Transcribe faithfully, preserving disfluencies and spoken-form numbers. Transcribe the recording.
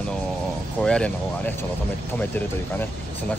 あのー、高野連の方がね、ちょっと止め、止めてるというかね、そんな。